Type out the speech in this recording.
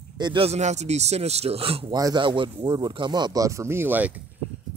It doesn't have to be sinister why that word would come up. But for me, like,